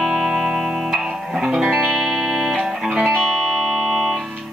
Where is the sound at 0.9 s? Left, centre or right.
Centre.